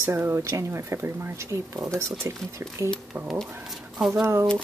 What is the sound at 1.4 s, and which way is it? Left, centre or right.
Speech, right.